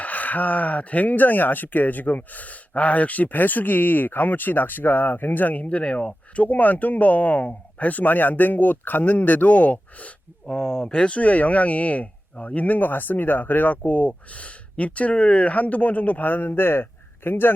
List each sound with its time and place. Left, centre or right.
0.0 s speech: left
10.4 s a man's voice: centre; by 17.5 s left